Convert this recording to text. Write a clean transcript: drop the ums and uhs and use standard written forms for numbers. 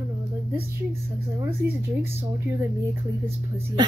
I don't know, like this drink sucks. Like honestly, this drink's saltier than Mia Khalifa's pussy.